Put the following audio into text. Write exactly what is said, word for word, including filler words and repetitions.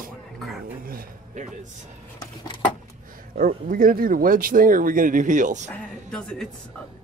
Crap. There it is. Are we gonna do the wedge thing or are we gonna do heels? Uh, does it? It's. Uh,